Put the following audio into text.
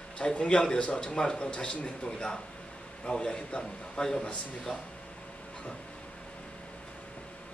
자기 공개한 데서 정말 그건 자신 행동이다 라고 이야기했답니다. 과연 이거 맞습니까?